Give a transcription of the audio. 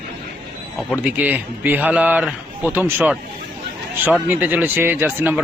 অপরদিকে বেহালার প্রথম শট নিতে চলেছে জার্সি নাম্বার।